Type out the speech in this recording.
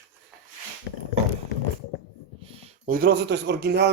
O. Moi drodzy, to jest oryginalny.